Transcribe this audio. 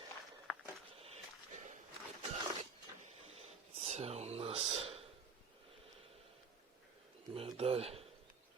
Так, це у нас медаль.